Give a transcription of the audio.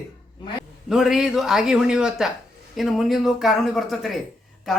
ನೋಡ್ರಿ, ಇದು ಆಗಿ ಹುಣ್ಣಿ ಇವತ್ತ. ಇನ್ನು ಮುಂದಿಂದು ಕಾರುಣಿ ಬರ್ತತ್ರಿ.